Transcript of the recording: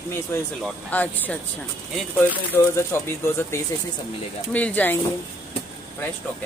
में इस वजह से लॉट में। अच्छा। यानी कोई कोई 2024, 2023 ऐसे ही सब मिलेगा। मिल जाएंगे। फ्रेश स्टॉक है।